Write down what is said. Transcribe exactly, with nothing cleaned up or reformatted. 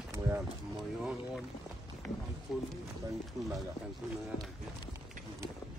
Moyan. Moyon, Tangkhul, Tangkhul Naga. Tangkhul Naga.